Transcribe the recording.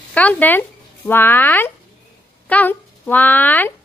Count then. 1. Count. 1.